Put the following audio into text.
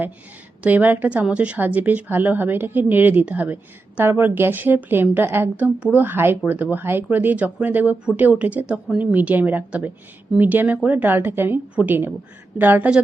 তো এবার একটা চামচের সাহায্যে বেশ ভালোভাবে এটাকে নেড়ে দিতে হবে। তারপর গ্যাসের ফ্লেমটা একদম পুরো হাই করে দেবো। হাই করে দিয়ে যখনই দেখবো ফুটে উঠেছে তখনই মিডিয়ামে রাখতে হবে। মিডিয়ামে করে ডালটাকে আমি ফুটিয়ে নেব। ডালটা।